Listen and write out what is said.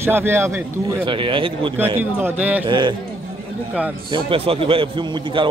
Xavier Aventura, Isso aí é rede boa demais. Cantinho do Nordeste. É. Um bocado. Tem um pessoal que vai, eu filmo muito em Caruaru.